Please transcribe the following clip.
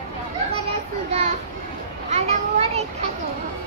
カラスが現れたぞ。